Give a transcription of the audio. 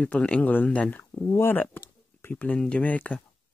People in England, then what up? People in Jamaica,